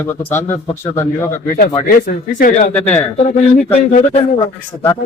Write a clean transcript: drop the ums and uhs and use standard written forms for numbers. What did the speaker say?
ಇವತ್ತು ಕಾಂಗ್ರೆಸ್ ಪಕ್ಷದ ನಿಯೋಗ ಭೇಟಿ ಮಾಡಿ ನಿನ್ನೆ.